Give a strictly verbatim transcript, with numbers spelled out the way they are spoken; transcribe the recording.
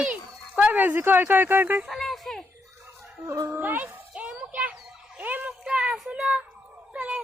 কই বেজি, কই কই কই কই? চলে আসে। গাইস, এই মুখে এই মুখটা আসলে চলে।